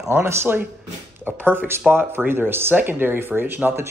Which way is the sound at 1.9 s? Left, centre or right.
Right.